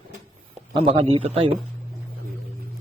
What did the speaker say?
Ah, baka dito tayo.